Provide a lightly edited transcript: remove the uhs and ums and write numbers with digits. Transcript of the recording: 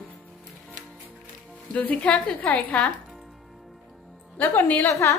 ดูสิคะคือใครคะ แล้วคนนี้ล่ะคะ